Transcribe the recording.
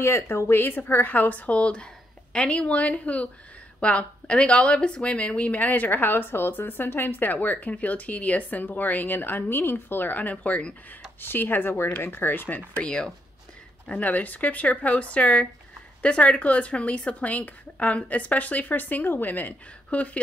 The ways of her household. Anyone who, well, I think all of us women, we manage our households, and sometimes that work can feel tedious and boring and unmeaningful or unimportant. She has a word of encouragement for you. Another scripture poster. This article is from Lisa Plank, especially for single women who feel